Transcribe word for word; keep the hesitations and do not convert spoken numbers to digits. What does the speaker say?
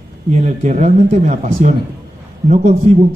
Y en el que realmente me apasione. No concibo un